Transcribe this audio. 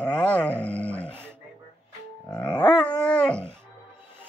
Like a good neighbor.